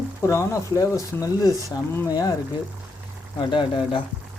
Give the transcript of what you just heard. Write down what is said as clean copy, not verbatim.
சூப்பரான flavour, smell செம்மையாக இருக்குது. அடா அடா அடா.